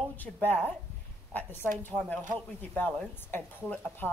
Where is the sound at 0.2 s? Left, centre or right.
Left.